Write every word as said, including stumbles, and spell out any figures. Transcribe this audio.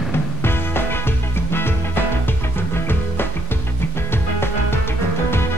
(no speech)